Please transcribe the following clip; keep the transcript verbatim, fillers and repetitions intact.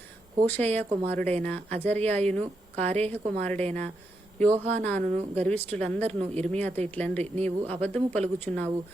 హోషేయా కుమారుడైన అజర్యాయును కారేహ కుమారుడైన యోహానానును గర్విష్ఠులందరును యిర్మీయాతో ఇట్లనిరి, నీవు అబద్ధము పలుకుచున్నావు.